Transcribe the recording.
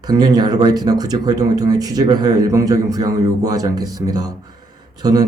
당연히 아르바이트나 구직 활동을 통해 취직을 하여 일방적인 부양을 요구하지 않겠습니다. 저는